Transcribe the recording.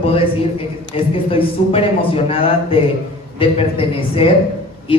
Puedo decir es que estoy súper emocionada de pertenecer y